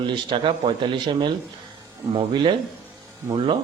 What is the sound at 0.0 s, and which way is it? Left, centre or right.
Speech, right.